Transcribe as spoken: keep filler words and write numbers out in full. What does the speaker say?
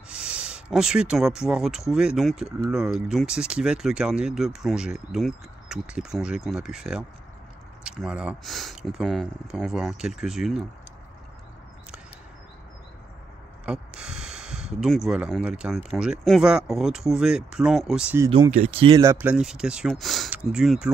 Ensuite, on va pouvoir retrouver donc le, donc c'est ce qui va être le carnet de plongée. Donc toutes les plongées qu'on a pu faire. Voilà, on peut en, on peut en voir quelques-unes. Hop. Donc voilà, on a le carnet de plongée. On va retrouver plan aussi, donc qui est la planification d'une plongée.